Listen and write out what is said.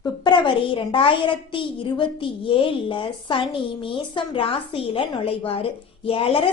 பிப்ரவரி 2027 சனி மேசம் ராசியில நுழைவாரு. 7.5